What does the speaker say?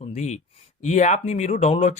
ఈ యాప్ని మీరు డౌన్లోడ్.